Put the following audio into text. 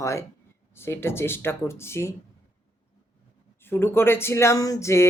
হয় সেটা চেষ্টা করছি। শুরু করেছিলাম যে।